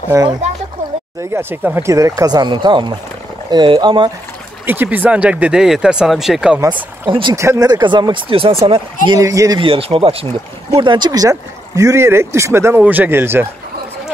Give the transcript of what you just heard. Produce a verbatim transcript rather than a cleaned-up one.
Evet. Oradan da kolları Gerçekten hak ederek kazandın, tamam mı? Ee, ama iki pizza ancak dedeye yeter, sana bir şey kalmaz. Onun için kendine de kazanmak istiyorsan sana yeni yeni bir yarışma. Bak şimdi. Buradan çıkacaksın, yürüyerek düşmeden Oğuz'a geleceksin.